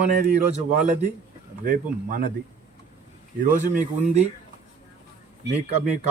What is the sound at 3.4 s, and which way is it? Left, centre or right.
Speech, right.